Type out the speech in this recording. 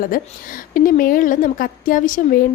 പിന്നെ മേളിൽ നമുക്ക് അത്യാവശ്യം വേണ്ട.